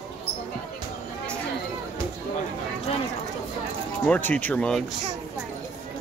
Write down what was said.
More teacher mugs.